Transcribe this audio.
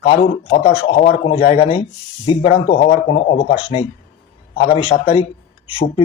কারুর হতাশ হওয়ার কোনো জায়গা নেই, বিভ্রান্ত হওয়ার কোনো অবকাশ নেই। আগামী 7 তারিখ সুপ্রিম।